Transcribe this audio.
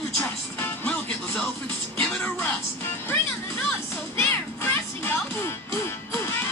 Your chest. We'll get those elephants to give it a rest. Bring on the noise so they're impressed and go ooh, ooh, ooh.